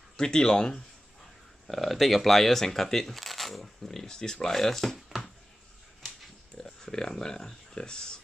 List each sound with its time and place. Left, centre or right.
0.2 s speech: centre
1.7 s speech: centre
6.6 s speech: centre